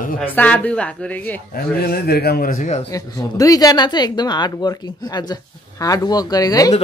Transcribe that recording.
साधु भएको रे के। हामीले धेरै काम गरेको छ कि। दुईजना चाहिँ एकदम हार्ड वर्किङ, आज हार्ड वर्क गरेको है।